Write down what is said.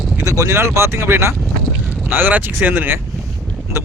இது கொஞ்ச நாள் பார்த்தீங்க அப்படின்னா நகராட்சிக்கு சேர்ந்துருங்க. இந்த.